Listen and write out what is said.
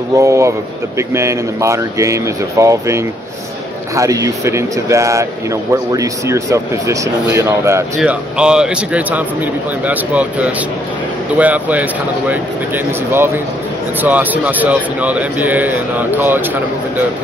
The role of the big man in the modern game is evolving. How do you fit into that? You know, where do you see yourself positionally and all that? Yeah, it's a great time for me to be playing basketball because the way I play is kind of the way the game is evolving. And so I see myself, you know, the NBA and college kind of moving to